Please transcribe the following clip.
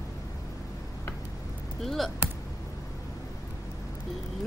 L.